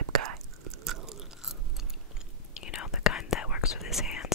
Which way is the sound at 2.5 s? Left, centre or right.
Left.